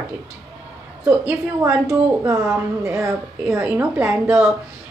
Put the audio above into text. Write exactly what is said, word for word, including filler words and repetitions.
It. So if you want to um, uh, you know plan the